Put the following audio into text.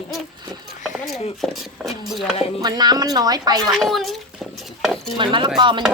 กินเบื่ออะไรนี่ มันน้ำมันน้อยไปว่ะ เหมือนมะละกอมัน